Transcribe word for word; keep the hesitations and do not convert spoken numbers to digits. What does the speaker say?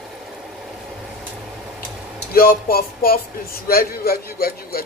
Your puff puff is ready, ready, ready, ready.